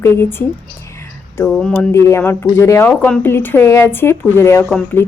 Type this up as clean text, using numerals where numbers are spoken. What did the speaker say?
গেছি। তো মন্দিরে আমার পুজো দেওয়াও কমপ্লিট হয়ে গেছে। পুজো দেওয়া কমপ্লিট।